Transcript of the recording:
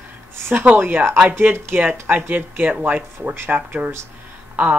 So yeah, I did get like 4 chapters.